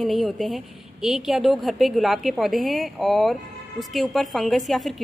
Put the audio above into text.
नहीं होते हैं। एक या दो घर पे गुलाब के पौधे हैं और उसके ऊपर फंगस या फिर।